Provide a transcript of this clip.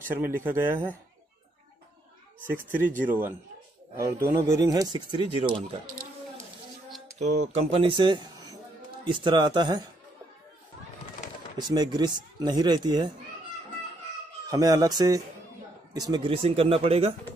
अक्षर में लिखा गया है 6301 और दोनों बेरिंग है 6301 का। तो कंपनी से इस तरह आता है, इसमें ग्रीस नहीं रहती है, हमें अलग से इसमें ग्रीसिंग करना पड़ेगा।